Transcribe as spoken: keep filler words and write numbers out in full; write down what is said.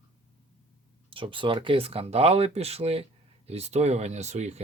Щоб сварки, скандали пішли, відстоювання своїх.